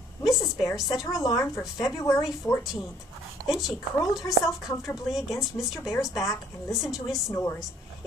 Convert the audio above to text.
Mrs. Bear set her alarm for February 14th. Then she curled herself comfortably against Mr. Bear's back and listened to his snores.